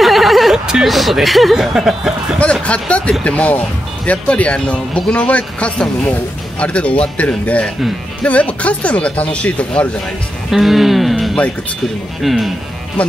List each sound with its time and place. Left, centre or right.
0.0 s speech: centre
2.4 s speech: centre
10.5 s speech: centre